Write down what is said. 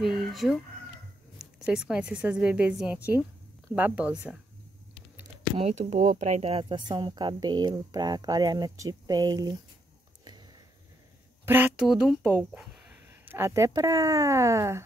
Vídeo. Vocês conhecem essas bebezinhas aqui? Babosa. Muito boa para hidratação no cabelo, para clareamento de pele. Pra tudo um pouco. Até pra